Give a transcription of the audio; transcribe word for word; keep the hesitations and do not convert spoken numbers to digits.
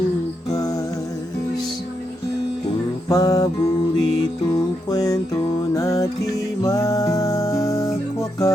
Bukas. Kung paboritong kwento na di magwakas.